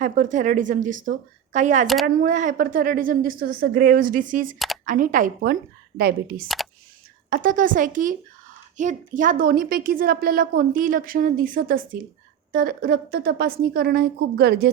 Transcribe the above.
Hyperthyroidism दिसतो. काही आजारांमुळे hyperthyroidism दिसतो, जसं ग्रेव्स डिसीज आणि टाईप 1 डायबिटीस. आता कसं आहे की ह्या दोन्हीपैकी जर आपल्याला कोणतीही लक्षणं दिसत असतील तर रक्त तपासणी करणं हे खूप गरजेचं.